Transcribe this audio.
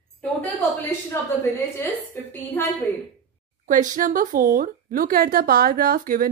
Total population of the village is 1500. Question number 4. Look at the bar graph given